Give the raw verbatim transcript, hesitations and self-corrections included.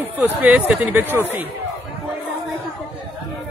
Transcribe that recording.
First place getting the big trophy.